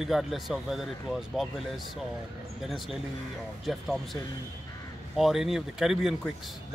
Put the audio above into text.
Regardless of whether it was Bob Willis or Dennis Lillee or Jeff Thompson or any of the Caribbean quicks.